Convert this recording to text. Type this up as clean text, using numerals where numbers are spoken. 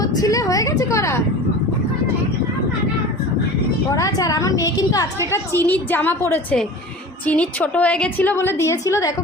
হচ্ছিলে, হয়ে গেছে করা করা আছে। আর আমার মেয়ে কিন্তু আজকে একটা চিনির জামা পরেছে, চিনির ছোট হয়ে গেছিলো বলে দিয়েছিল। দেখো।